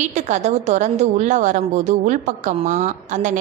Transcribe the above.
வீட்டு கதவு திறந்து உள்ளே வரும்போது உள்பக்கமாக அந்த.